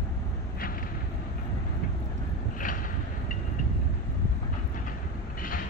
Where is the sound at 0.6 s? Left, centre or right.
Left.